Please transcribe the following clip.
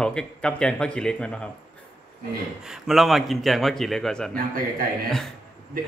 กับแกงผักขี้เหล็กแม่นบ่ครับ นี่ มันเรามากินแกงผักขี้เหล็กว่าซั่น ย่างไปไกลๆ นะ